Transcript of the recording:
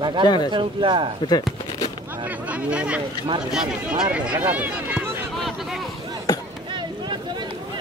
क्या रे? ମାର, ମାର, ମାର, ଲଗା ଦେ।